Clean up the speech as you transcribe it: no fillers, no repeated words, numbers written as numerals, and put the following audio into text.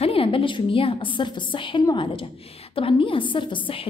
خلينا نبلش في مياه الصرف الصحي المعالجة. طبعا مياه الصرف الصحي.